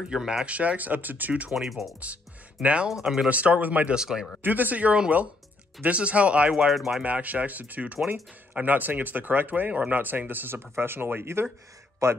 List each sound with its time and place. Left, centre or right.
0.1 s speech: centre
0.5 s speech: right
1.5 s speech: centre
2.6 s speech: centre
2.9 s speech: centre
3.3 s speech: right
3.9 s speech: centre
4.4 s speech: right
6.5 s speech: centre
7.0 s speech: right
12.0 s a man's voice: right